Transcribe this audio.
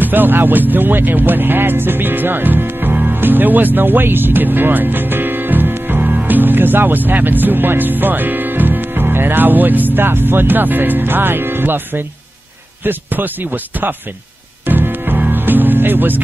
Felt I was doing and what had to be done. There was no way she could run, 'cause I was having too much fun. And I wouldn't stop for nothing. I ain't bluffing. This pussy was toughin'. It was.